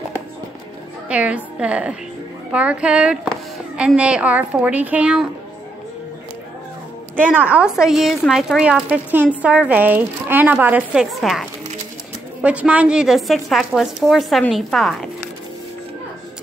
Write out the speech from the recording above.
There's the barcode, and they are 40 count. Then I also used my 3 off 15 survey, and I bought a 6-pack, which, mind you, the 6-pack was $4.75.